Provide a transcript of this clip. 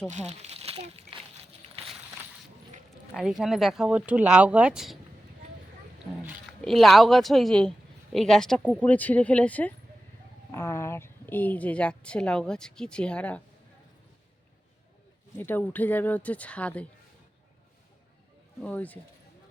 হ্যাঁ, আর এখানে দেখাবো একটু লাউ গাছ। হ্যাঁ, এই লাউ গাছ, ওই যে এই গাছটা কুকুরে ছিঁড়ে ফেলেছে। আর এই যে যাচ্ছে লাউ গাছ, কি চেহারা! এটা উঠে যাবে হচ্ছে ছাদে, ওই যে।